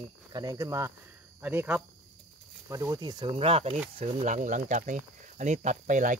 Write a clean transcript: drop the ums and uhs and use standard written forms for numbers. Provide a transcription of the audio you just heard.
แขนงขึ้นมา อันนี้ครับ มาดูที่เสริมรากอันนี้เสริมหลังจากนี้ อันนี้ตัดไปหลาย